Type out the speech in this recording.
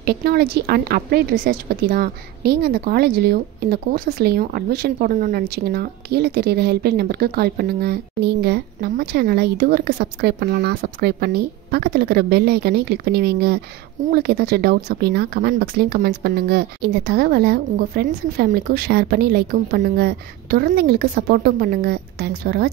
Technology and applied research பற்றி தான். நீங்கள் அந்த காலேஜ்லேயும் இந்த கோர்சஸ்லேயும் அட்மிஷன் போடணும்னு நினச்சிங்கன்னா கீழே தெரியிற ஹெல்ப்லைன் நம்பருக்கு கால் பண்ணுங்கள். நீங்கள் நம்ம சேனலை இதுவரைக்கும் சப்ஸ்கிரைப் பண்ணலன்னா சப்ஸ்கிரைப் பண்ணி பக்கத்தில் இருக்கிற பெல் ஐக்கனை கிளிக் பண்ணி வைங்க. உங்களுக்கு ஏதாச்சும் டவுட்ஸ் அப்படின்னா கமெண்ட் பாக்ஸ்லேயும் கமெண்ட்ஸ் பண்ணுங்கள். இந்த தகவலை உங்கள் ஃப்ரெண்ட்ஸ் அண்ட் ஃபேமிலிக்கும் ஷேர் பண்ணி லைக்கும் பண்ணுங்கள். தொடர்ந்து எங்களுக்கு சப்போர்ட்டும் பண்ணுங்கள். Thanks for watching.